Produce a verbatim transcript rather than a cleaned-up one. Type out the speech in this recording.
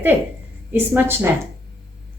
І смачне.